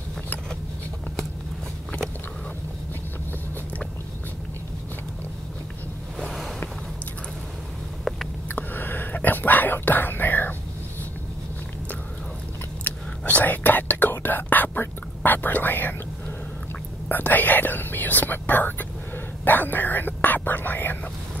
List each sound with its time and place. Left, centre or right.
6.2 s a sound: centre
8.5 s whispering: left
12.8 s whispering: left
17.1 s whispering: left